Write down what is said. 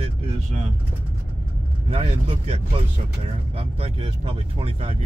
It is, and I didn't look that close up there. I'm thinking it's probably 25 years.